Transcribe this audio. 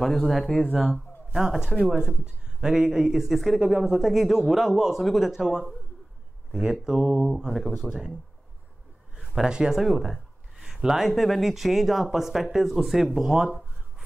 So that means हाँ, अच्छा भी हुआ ऐसे कुछ। मैं इसके लिए कभी आपने सोचा कि जो बुरा हुआ उसमें भी कुछ अच्छा हुआ? तो ये तो हमने कभी सोचा ही नहीं। पर एक्चुअली ऐसा भी होता है लाइफ में, when we change our perspectives, उससे बहुत।